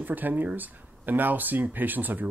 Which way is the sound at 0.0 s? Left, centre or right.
Right.